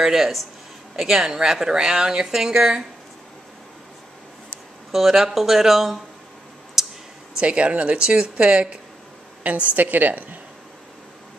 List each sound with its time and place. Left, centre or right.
0.0 s speech: centre
4.9 s speech: centre
6.8 s clicking: centre
7.3 s a woman's voice: right